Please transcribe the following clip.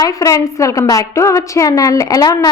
Hi friends, welcome back to our channel. ఎలా ఉన్నారు?